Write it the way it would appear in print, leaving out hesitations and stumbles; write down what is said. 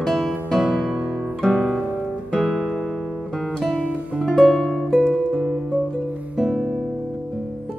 (no speech)